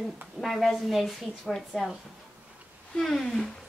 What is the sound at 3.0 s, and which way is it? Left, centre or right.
Speech, centre.